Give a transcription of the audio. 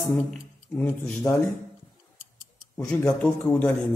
Минут ждали, уже готов к удалению.